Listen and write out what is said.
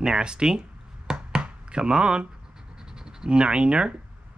Nasty. Come on. Niner.